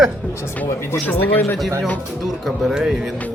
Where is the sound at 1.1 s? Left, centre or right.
Left.